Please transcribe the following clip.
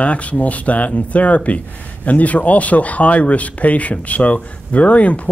Maximal statin therapy. And these are also high-risk patients, so very important.